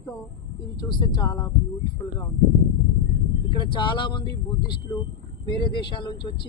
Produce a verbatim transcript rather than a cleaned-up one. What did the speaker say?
So ఇది చూస్తే చాలా బ్యూటిఫుల్గా ఉంటుంది. ఇక్కడ చాలామంది బుద్ధిస్టులు వేరే దేశాల నుంచి వచ్చి.